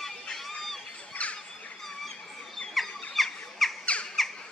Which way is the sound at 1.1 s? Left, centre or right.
Left.